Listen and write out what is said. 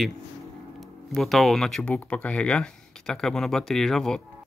Botar o notebook para carregar, que tá acabando a bateria, já volto.